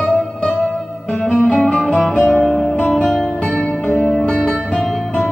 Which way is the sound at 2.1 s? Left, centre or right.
Left.